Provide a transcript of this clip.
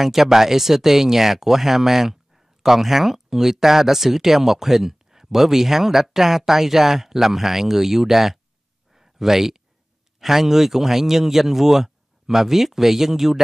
Cho bà Ê-xơ-tê nhà của Haman, còn hắn, người ta đã xử treo một hình, bởi vì hắn đã tra tay ra làm hại người Juda. Vậy, hai ngươi cũng hãy nhân danh vua mà viết về dân Juda.